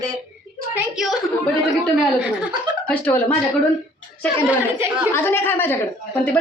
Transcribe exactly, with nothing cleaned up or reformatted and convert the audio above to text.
Thank you. बर्थडेचं gift मिळालं तुम्हाला first वाला माझ्याकडून, सेकंड वाला अजून एक आहे माझ्याकडे, पण ते.